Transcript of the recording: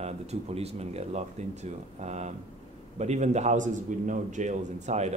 The two policemen get locked into. But even the houses with no jails inside.